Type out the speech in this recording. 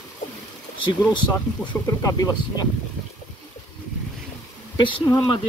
Segurou o saco e puxou pelo cabelo assim, ó. Pensa numa madeira.